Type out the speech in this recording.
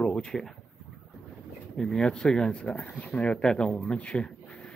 楼去。里面有志愿者，现在要带着我们去。